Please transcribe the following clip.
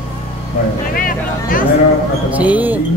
Bueno, primero Sí.